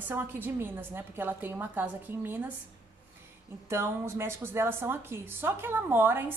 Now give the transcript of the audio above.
São aqui de Minas, né? Porque ela tem uma casa aqui em Minas. Então, os médicos dela são aqui. Só que ela mora em